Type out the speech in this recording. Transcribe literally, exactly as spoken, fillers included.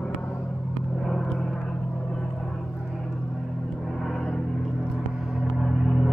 (no speech)